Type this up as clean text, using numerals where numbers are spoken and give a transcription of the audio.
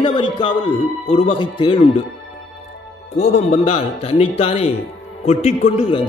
அமெரிக்காவில் ஒரு வகை தேளுண்டு. கோபம் வந்தால் தன்னைத்தானே கொட்டிக்கொண்டு இறங்கும்.